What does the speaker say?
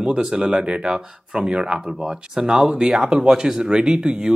Remove the cellular data from your Apple Watch. So now the Apple Watch is ready to use.